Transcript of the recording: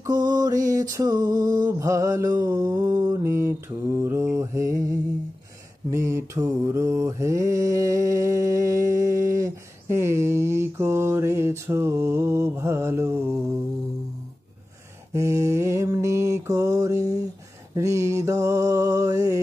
করেছো ভালো নিঠুর হে, নিঠুর হে, এই করেছো ভালো। এমনি করে হৃদয়ে।